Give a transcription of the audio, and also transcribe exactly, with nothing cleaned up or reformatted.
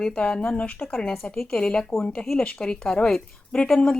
तळांना नष्ट करण्यासाठी केलेल्या कोणत्याही लष्करी कारवाईत ब्रिटनमधल्या.